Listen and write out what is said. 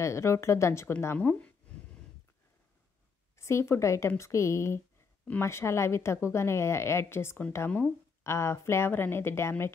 రోట్లో దంచుకుందాము. Sea food ఐటమ్స్కి masala అవి తక్కువగానే యాడ్ చేసుకుంటాము. ఆ ఫ్లేవర్ అనేది డామినేట్.